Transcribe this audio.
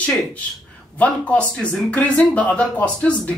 Change. One cost is increasing, the other cost is decreasing.